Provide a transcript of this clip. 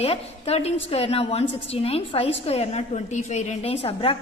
13 ஸ்கொயர்னா 169, 5 ஸ்கொயர்னா 25, ரெண்டையும் சப்ராக்ட்.